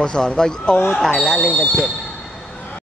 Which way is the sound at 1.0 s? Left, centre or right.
Centre.